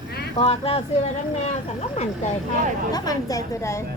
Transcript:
กอกแล้วซื้อไว้น้ำแนวฉันแล้วมั่นใจค่ะ แล้วมั่นใจตัวใด